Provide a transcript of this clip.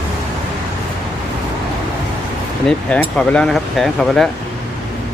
อันนี้แผงขอบไปแล้วนะครับ แผงขอบไปแล้ว